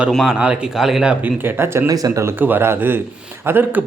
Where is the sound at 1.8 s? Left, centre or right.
Right.